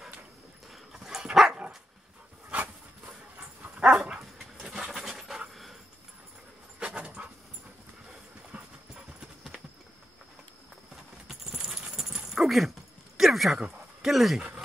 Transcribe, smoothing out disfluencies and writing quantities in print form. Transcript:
Go get him. Get him, Choco. Get Lizzie.